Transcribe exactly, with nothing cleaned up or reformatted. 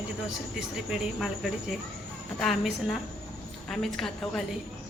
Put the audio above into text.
म्हणजे दुसरी तिसरी पिढी मालकडीची. आता आम्हीच ना आम्हीच खातो खाली.